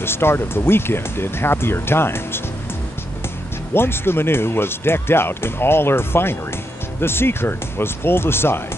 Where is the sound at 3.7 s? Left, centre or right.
Left.